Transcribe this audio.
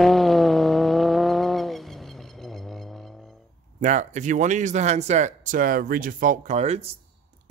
Now, if you want to use the handset to read your fault codes,